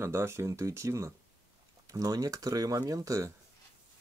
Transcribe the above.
Да, все интуитивно. Но некоторые моменты.